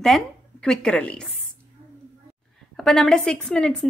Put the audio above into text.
Then quick release. അപ്പോൾ നമ്മുടെ 6 മിനിറ്റ്സിന്റെ.